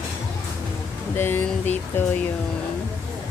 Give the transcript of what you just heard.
Then, dito yung